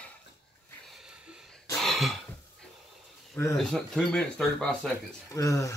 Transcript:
It's 2 minutes, 35 seconds.